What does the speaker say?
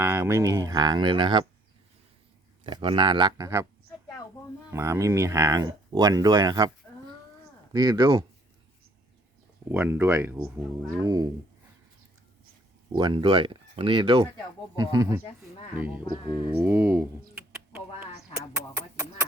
ไม่มีหางเลยนะครับ แต่ก็น่ารักนะครับ หมาไม่มีหางอ้วนด้วยนะครับ นี่ดูอ้วนด้วยโอ้โหอ้วนด้วยวันนี้ดู เขาเจ้าบ่บอกว่าจักสิมา นี่โอ้โห เพราะว่าถ้าบอกว่าสิมา